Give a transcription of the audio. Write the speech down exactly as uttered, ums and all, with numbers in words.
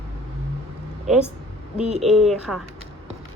S D A ค่ะ